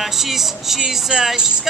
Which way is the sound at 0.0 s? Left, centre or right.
Centre.